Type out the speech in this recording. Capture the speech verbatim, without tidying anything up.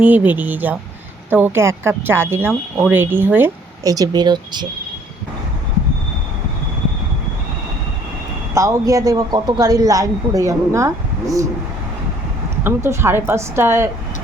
বেরিয়ে যাও। তো ওকে এক কাপ চা দিলাম, ও রেডি হয়ে এই যে বেরোচ্ছে। তাও গিয়ে দেখবো কত গাড়ির লাইন পড়ে যাবে না। আমি তো সাড়ে পাঁচটায়।